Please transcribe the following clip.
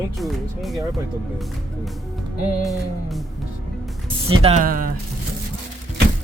이번 주 성욱이 알바 있던데. 시다.